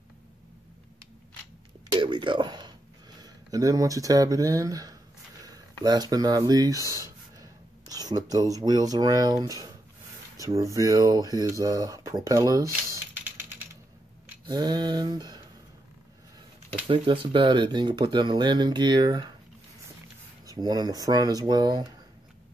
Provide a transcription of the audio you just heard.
There we go. And then once you tab it in, last but not least, just flip those wheels around to reveal his propellers. And I think that's about it. Then you can put down the landing gear. There's one on the front as well.